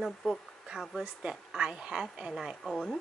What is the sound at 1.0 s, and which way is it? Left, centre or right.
Speech, centre.